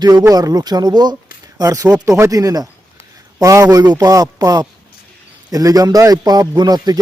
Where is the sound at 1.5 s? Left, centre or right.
Right.